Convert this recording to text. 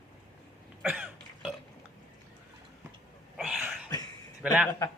Belai.